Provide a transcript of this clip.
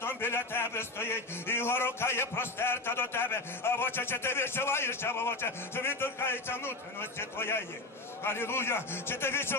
Біля тебе стоїть, і його рука є простерта до тебе. А Боже, чи ти відчуваєш, або Боже, що він торкається внутрішності твоєї? Алілуя! Чи ти відчуваєш?